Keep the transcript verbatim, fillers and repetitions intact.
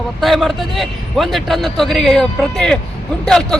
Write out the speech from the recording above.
ಒತ್ತಾಯ ಮಾಡ್ತಾ ಇದೀವಿ. ಒಂದು ಟನ್ ತೊಗರಿಗೆ, ಪ್ರತಿ ಕ್ವಿಂಟಲ್ ತೊಗರಿ.